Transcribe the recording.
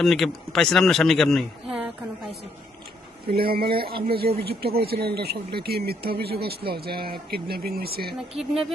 আপনি কি পাইছেন আপনার স্বামীকে আপনি? হ্যাঁ, এখনো পাইছি। তাহলে মানে আপনি যে অভিযোগটা করেছিলেন, এটা সবটা কি মিথ্যা অভিযোগ আসলো যে কিডন্যাপিং হয়েছে? না, কিডন্যাপিং।